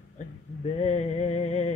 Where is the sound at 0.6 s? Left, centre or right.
Left.